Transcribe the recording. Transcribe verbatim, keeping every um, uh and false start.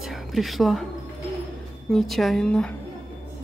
Пришла нечаянно.